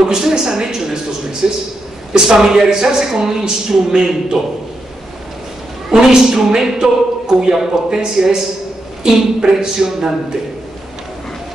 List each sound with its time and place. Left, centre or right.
0.0 s a woman's voice: centre
5.9 s a woman's voice: centre